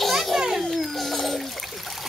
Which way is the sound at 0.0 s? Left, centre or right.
Centre.